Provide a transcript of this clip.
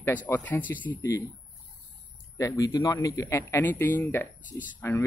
That's authenticity. That we do not need to add anything that is unreal.